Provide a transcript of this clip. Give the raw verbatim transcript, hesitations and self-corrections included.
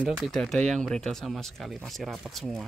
Tidak ada yang beredar sama sekali, masih rapat semua.